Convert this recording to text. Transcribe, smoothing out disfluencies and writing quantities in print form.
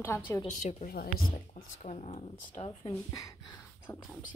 Sometimes he would just supervise like what's going on and stuff, and sometimes.